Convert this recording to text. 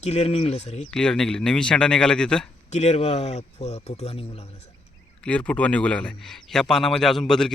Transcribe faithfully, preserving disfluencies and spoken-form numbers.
Clear निघलं sir हे. Clear निघले. नवीन शेंडा निघाला तिथं. क्लिअर फुटवा निघू लागला सर. क्लिअर फुटवा निघू लागलाय. ह्या पानामध्ये अजून बदल.